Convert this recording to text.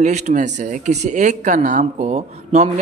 List में से किसी एक का नाम को नॉमिनेट।